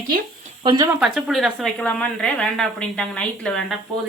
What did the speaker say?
கொஞ்சமாக பச்சை புளி ரசம் வைக்கலாமான்றே, வேண்டாம் அப்படின்ட்டாங்க. நைட்டில் வேண்டாம் போதும்.